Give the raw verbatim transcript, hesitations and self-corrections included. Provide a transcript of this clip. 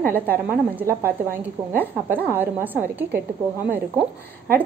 நல்ல தரமான மஞ்சளாக பார்த்து வாங்கிக்கோங்க. அப்போ தான் ஆறு மாதம் வரைக்கும் கெட்டு போகாமல் இருக்கும். அடுத்து.